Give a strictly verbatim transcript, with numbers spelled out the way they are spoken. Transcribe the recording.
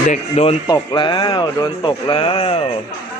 เด็กโดนตกแล้ว โดนตกแล้ว